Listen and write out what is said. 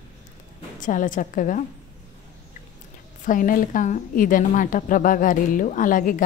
చాలా చక్కగా. ఫైనల్గా ఇదనమాట ప్రభా గారి ఇల్లు. అలాగే.